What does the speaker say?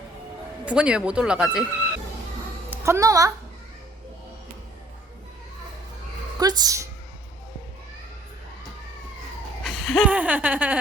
부건이 왜 못 올라가지? 건너와. 그렇지.